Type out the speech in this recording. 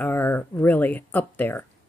are really up there.